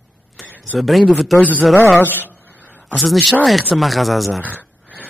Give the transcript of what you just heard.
סאו ער ברענגט דא פון תוספות הרא"ש אז ס'איז נישט שייך צו מאכן אזא זאך.